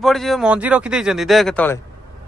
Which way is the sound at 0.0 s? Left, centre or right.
Centre.